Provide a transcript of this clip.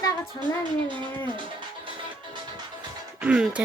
다가 전화하면은.